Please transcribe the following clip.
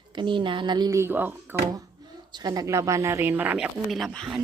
Kanina, naliligo ako. Tsaka naglaba na rin. Marami akong nilabhan.